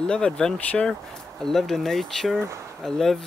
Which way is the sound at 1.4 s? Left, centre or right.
Centre.